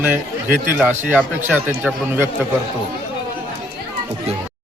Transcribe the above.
घेतील अशी अपेक्षा त्यांच्याकडून व्यक्त करतो. ओके.